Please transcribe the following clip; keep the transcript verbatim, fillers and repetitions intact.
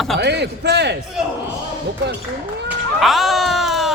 아이, good 패스. 먹고 아!